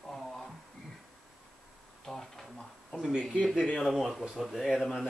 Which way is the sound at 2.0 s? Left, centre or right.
Centre.